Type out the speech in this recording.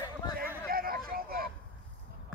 Same again, Ash over.